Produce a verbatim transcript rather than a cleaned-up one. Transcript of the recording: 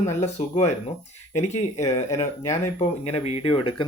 നല്ല സുഖമായിരുന്നു എനിക്ക്. ഏഹ്, എന- ഞാനിപ്പോൾ ഇങ്ങനെ വീഡിയോ എടുക്കുന്ന.